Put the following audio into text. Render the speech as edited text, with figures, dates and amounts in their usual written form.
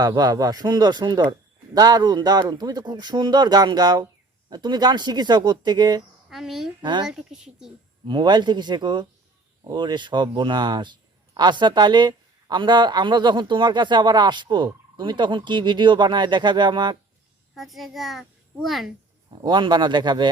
বাহ বাহ, সুন্দর সুন্দর, দারুণ দারুণ। তুমি তো খুব সুন্দর গান গাও। তুমি গান শিখেছ কোত্থেকে? আমি মোবাইল থেকে শিখি। মোবাইল থেকে শেখো? ওরে সর্বনাশ। আচ্ছা, তাহলে আমরা যখন তোমার কাছে আবার আসবো, তুমি তখন কি ভিডিও বানায় দেখাবে আমাকে? হচ্ছে গা ওয়ান। ওয়ান বানা দেখাবে।